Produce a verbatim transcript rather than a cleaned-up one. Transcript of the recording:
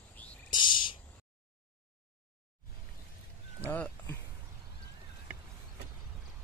Đó.